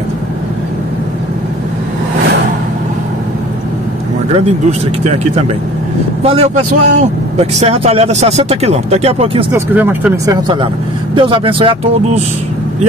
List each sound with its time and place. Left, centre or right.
4.6 s speech: right
9.5 s speech: centre